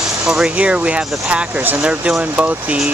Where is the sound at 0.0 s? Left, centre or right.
Centre.